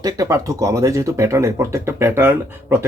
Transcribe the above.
প্রত্যেকটা পার্থক্য আমাদের যেহেতু প্যাটার্নের প্রত্যেকটা প্যাটার্ন, প্রত্যেকটা।